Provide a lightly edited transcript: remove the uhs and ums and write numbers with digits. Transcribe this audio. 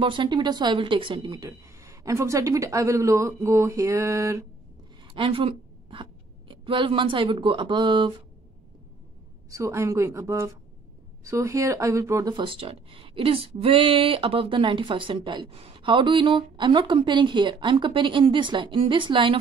About centimeter, so I will take centimeter, and from centimeter I will go here, and from 12 months I would go above. So I am going above. So here I will plot the first chart. It is way above the 95 centile. How do you know? I'm not comparing here. I'm comparing in this line. In this line of